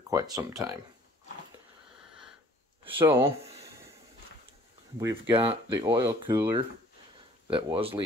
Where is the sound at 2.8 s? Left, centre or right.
Centre.